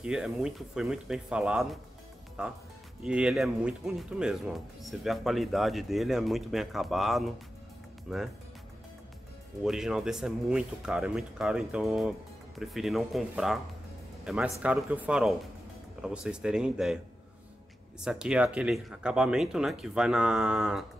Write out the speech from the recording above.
Aqui foi muito bem falado, tá? E ele é muito bonito mesmo, ó. Você vê a qualidade dele, é muito bem acabado, né? O original desse é muito caro, então eu preferi não comprar. É mais caro que o farol, para vocês terem ideia. Isso aqui é aquele acabamento, né, que vai na